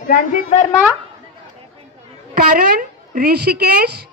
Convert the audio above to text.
Ranjith Varma, Karun, Rishikesh.